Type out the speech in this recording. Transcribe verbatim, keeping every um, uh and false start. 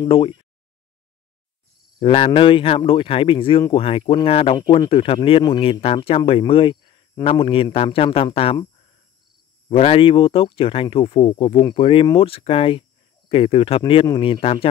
Đội là nơi hạm đội Thái Bình Dương của Hải quân Nga đóng quân từ thập niên một nghìn tám trăm bảy mươi, năm một nghìn tám trăm tám mươi tám. Vladivostok trở thành thủ phủ của vùng Primorsky kể từ thập niên một nghìn tám trăm.